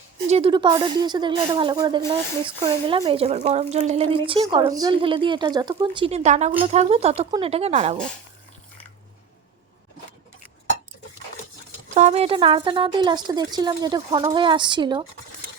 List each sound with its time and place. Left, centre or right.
0.3 s speech: right
11.9 s speech: right